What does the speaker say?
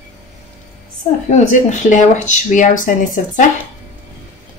صافي، ونزيد نخليها واحد شوية عاوتاني ترتاح.